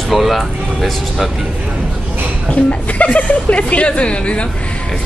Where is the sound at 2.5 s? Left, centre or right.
Left.